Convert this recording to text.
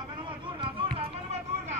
Menos mal, Turga, Turga, menos mal, Turga.